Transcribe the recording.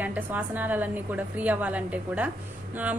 అంటే శ్వాసనాళాలన్నీ కూడా ఫ్రీ అవ్వాలంటే కూడా.